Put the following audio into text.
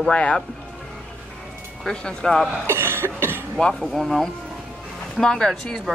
Wrap. Christian's got waffle going on. Mom got a cheeseburger.